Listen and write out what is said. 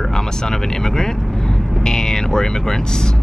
I'm a son of an immigrant or immigrants.